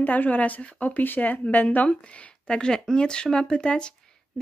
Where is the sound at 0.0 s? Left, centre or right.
Left.